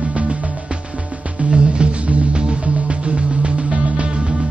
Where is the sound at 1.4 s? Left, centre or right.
Right.